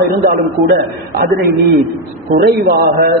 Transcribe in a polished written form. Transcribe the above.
இருந்தாலும் கூட அதனை நீ குறைவாக